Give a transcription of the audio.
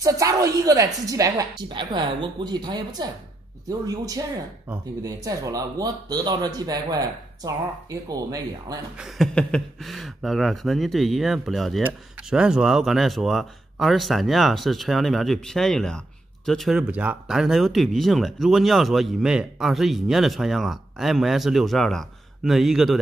这咋着一个的值几百块，几百块我估计他也不在乎，都是有钱人，对不对？再说了，我得到这几百块，正好也够我买羊了。老哥，可能你对银元不了解。虽然说我刚才说23年啊是全阳里面最便宜的，这确实不假，但是它有对比性的。如果你要说一枚21年的传阳啊，MS62的，那一个都得。